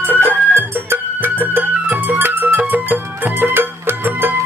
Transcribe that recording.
(no speech)